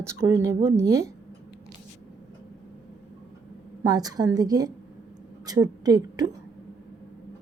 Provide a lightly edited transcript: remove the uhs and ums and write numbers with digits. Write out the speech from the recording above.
করে নেব, নিয়ে মাঝখান থেকে ছোট্ট একটু।